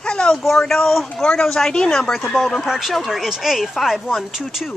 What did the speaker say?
Hello, Gordo. Gordo's ID number at the Baldwin Park Shelter is A5122.